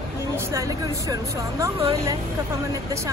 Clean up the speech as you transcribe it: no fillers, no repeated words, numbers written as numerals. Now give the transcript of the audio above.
Yeni işlerle görüşüyorum şu anda ama öyle kafamda netleşen